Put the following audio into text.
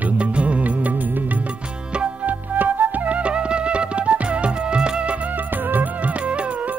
വരുന്നു.